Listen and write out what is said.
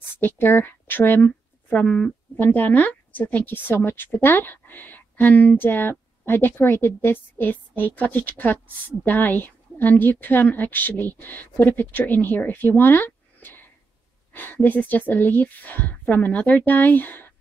sticker trim from Vandana. So thank you so much for that. And I decorated this is a CottageCutz die, and you can actually put a picture in here if you wanna. This is just a leaf from another die.